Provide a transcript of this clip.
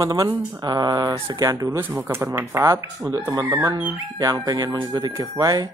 Teman-teman, sekian dulu, semoga bermanfaat untuk teman-teman yang pengen mengikuti giveaway.